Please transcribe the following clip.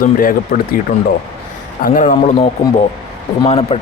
രേഖപ്പെടുത്തിയിട്ടുണ്ടോ? അങ്ങനെ നമ്മൾ നോക്കുമ്പോൾ ബഹുമാനപ്പെട്ട